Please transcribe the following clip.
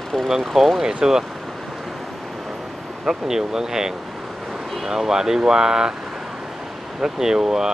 Khu ngân khố ngày xưa, rất nhiều ngân hàng và đi qua rất nhiều.